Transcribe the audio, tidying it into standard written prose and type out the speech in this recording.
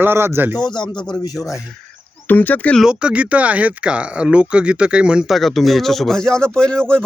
रात झाली. तोच आमचा परमेश्वर आहे. तुमच्यात काही लोकगीतं आहेत का? लोकगीतं काही म्हणता का तुम्ही याच्यासोबत? भजन आता पहिले लोक.